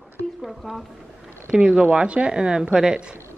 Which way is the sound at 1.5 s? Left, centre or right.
Right.